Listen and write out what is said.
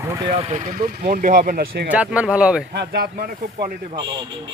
ঝুঁটি আছে, কিন্তু মন্ডি হবে না, শিং আছে। জাতমান ভালো হবে। হ্যাঁ, জাত মানে খুব কোয়ালিটি ভালো হবে।